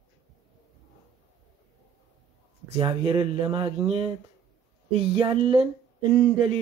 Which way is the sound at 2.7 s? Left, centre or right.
Centre.